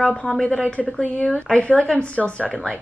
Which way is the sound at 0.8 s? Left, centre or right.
Left.